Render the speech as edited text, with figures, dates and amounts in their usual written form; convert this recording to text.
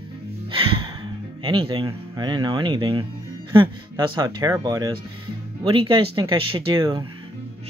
Anything. I didn't know anything. That's how terrible it is. What do you guys think I should do?